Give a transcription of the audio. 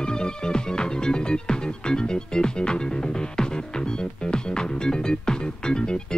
(no speech)